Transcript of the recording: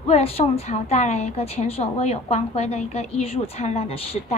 为宋朝带来一个前所未有光辉的一个艺术灿烂的时代。